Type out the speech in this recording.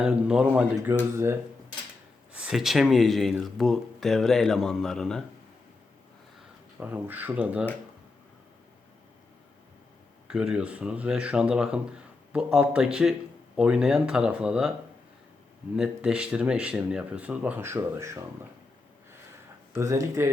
Normalde gözle seçemeyeceğiniz bu devre elemanlarını bakın şurada görüyorsunuz ve şu anda bakın bu alttaki oynayan tarafla da netleştirme işlemini yapıyorsunuz. Bakın şurada şu anda. Özellikle.